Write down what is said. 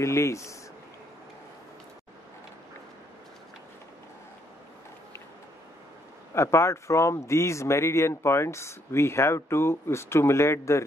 Release. Apart from these meridian points, we have to stimulate the